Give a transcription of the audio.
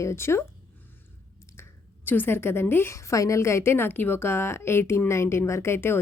చూసారు కదండి, ఫైనల్గా అయితే నాకు ఇవి ఒక 18-19 వరకు అయితే.